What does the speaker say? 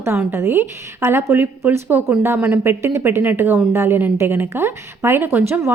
ఉంటుంది. అలా పులిసిపోకుండా మనం పెట్టింది పెట్టినట్టుగా ఉండాలి అని అంటే కనుక పైన కొంచెం.